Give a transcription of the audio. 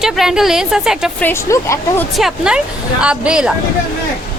ব্র্যান্ডের লেন্স আছে, একটা ফ্রেশ লুক, একটা হচ্ছে আপনার বেলা।